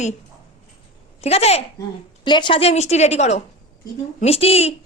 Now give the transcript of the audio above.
ঠিক আছে, প্লেট সাজিয়ে মিষ্টি রেডি করো। মিষ্টি।